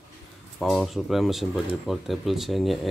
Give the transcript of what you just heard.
Power supply mesin body portable CNY.